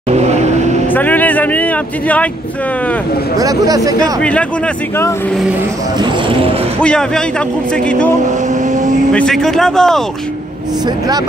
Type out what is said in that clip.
Salut les amis, un petit direct de Laguna Seca. Depuis Laguna Seca, où il y a un véritable groupe C qui tourne, mais c'est que de la borge. C'est de la